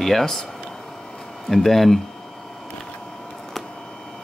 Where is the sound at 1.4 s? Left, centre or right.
Centre.